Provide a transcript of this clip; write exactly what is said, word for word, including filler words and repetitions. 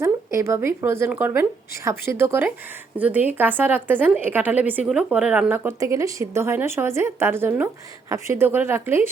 এইভাবেই ফ্রোজেন করবেন হাফ সিদ্ধ করে। যদি কাঁচা রাখতে যান এই কাঁঠালের বিচিগুলো পরে রান্না করতে গেলে সিদ্ধ হয় না সহজে, তার জন্য হাফ সিদ্ধ করে রাখলেই।